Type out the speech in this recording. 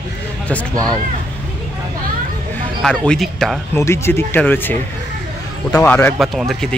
Just wow. আর ওই দিকটা, নদীর যে দিকটা রয়েছে, ওটাও আরও একবার তোমাদেরকে।